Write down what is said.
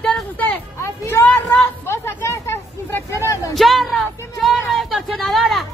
Chorros ustedes. Chorros. Vos acá estás infraccionando. Chorros, chorros de extorsionadora.